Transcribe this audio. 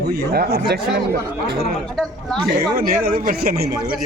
Objection. అంటే last నేను అదే పరిచయం.